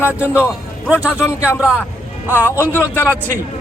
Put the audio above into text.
জন্য প্রশাসনকে আমরা অনুরোধ জানাচ্ছি।